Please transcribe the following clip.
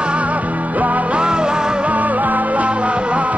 La la la la la la la la.